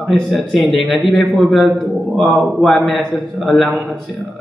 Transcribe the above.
Het zijn dingen die bijvoorbeeld waar mensen lang.